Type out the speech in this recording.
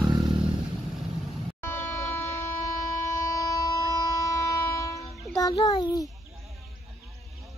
दादा।